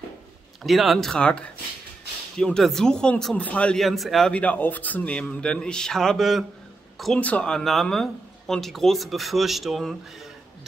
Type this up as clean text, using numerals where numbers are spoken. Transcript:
Den Antrag, die Untersuchung zum Fall Jens R. wieder aufzunehmen, denn ich habe Grund zur Annahme und die große Befürchtung,